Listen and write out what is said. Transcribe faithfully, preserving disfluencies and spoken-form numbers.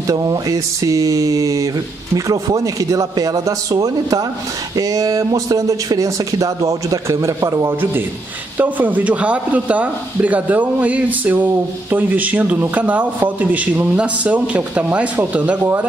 Então esse microfone aqui de lapela da Sony, tá? É, mostrando a diferença que dá do áudio da câmera para o áudio dele. Então foi um vídeo rápido, tá? Brigadão aí, eu tô investindo no canal, falta investir em iluminação, que é o que tá mais faltando agora.